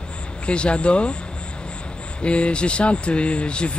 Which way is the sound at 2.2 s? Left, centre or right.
Left.